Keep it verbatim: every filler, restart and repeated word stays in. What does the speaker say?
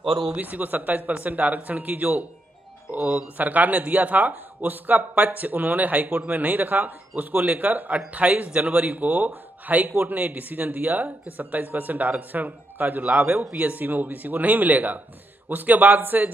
और O B C को सत्ताईस परसेंट आरक्षण की जो सरकार ने दिया था उसका पक्ष उन्होंने हाई कोर्ट में नहीं रखा। उसको लेकर अट्ठाईस जनवरी को हाई कोर्ट ने डिसीजन दिया कि सत्ताईस परसेंट आरक्षण का जो लाभ है वो P S C में O B C को नहीं मिलेगा। उसके बाद से।